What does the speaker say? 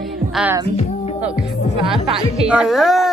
Look, cameraman back here.